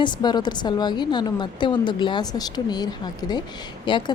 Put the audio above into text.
ಬರೋದ್ರ ಸಲುವಾಗಿ ನಾನು ಮತ್ತೆ ಒಂದು ಗ್ಲಾಸಷ್ಟು ನೀರು ಹಾಕಿದೆ. ಯಾಕಂದರೆ.